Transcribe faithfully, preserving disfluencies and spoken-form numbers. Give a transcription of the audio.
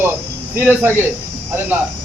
Serious ಆಗಿ ಅದನ್ನ.